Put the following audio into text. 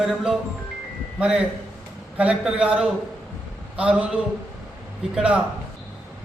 ఆధ్వర్యంలో మరి కలెక్టర్ గారు ఆ రోజు ఇక్కడ.